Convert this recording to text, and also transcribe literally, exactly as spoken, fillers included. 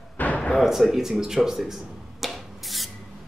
Oh, it's like eating with chopsticks.